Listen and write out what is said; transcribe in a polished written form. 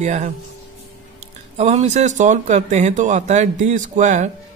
दिया है। अब हम इसे सॉल्व करते हैं तो आता है d square।